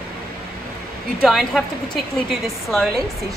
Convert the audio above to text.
You don't have to particularly do this slowly. See,